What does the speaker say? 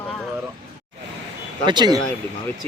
வரோம். வச்சுங்க. எப்படிமா வச்சு.